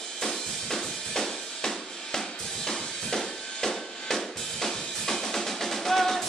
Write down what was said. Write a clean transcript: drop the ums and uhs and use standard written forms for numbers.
(no speech)